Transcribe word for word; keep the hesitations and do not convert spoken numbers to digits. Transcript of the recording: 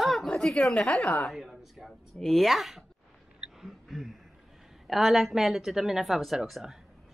Vad tycker du om det här då? Ja. Jag har lagt med lite av mina favosar också.